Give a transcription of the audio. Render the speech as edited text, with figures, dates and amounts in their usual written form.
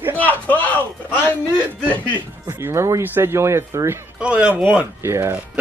No! I need these! You remember when you said you only had 3? I only have 1. Yeah.